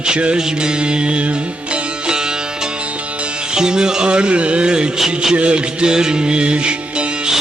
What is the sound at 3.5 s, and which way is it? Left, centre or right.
Music, centre.